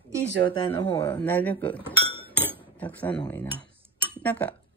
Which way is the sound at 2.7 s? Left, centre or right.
Centre.